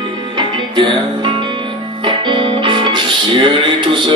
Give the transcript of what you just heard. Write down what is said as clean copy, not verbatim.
Bien. Je suis venu tout seul.